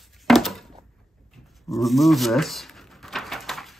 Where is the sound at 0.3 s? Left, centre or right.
Centre.